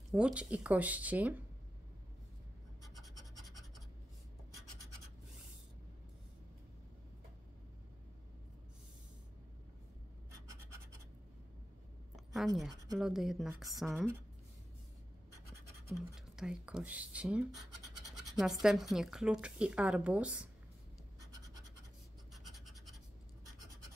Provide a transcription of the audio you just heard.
Łódź i kości. A nie, lody jednak są. I tutaj kości. Następnie klucz i arbuz.